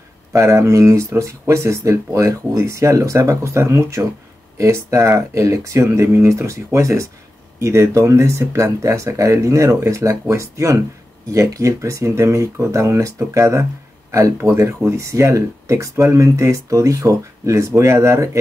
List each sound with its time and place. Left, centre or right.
0.3 s speech: right